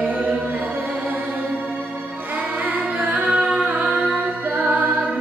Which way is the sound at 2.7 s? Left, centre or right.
Right.